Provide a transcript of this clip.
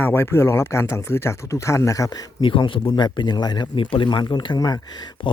ไว้เพื่อรองรับการสั่งซื้อจากทุกๆท่านนะครับ มีความสมบูรณ์แบบเป็นอย่างไรนะครับ มีปริมาณค่อนข้างมากพอ